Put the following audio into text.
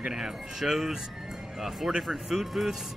You're gonna have shows, 4 different food booths.